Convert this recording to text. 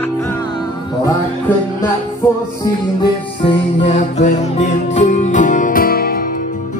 Well, I could not foresee this thing happening to you.